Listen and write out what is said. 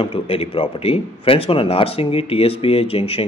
To ED property. Friends, మన Narsingi TSPA junction.